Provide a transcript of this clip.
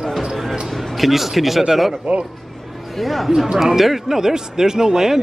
Can you set that up? Yeah. There's no land.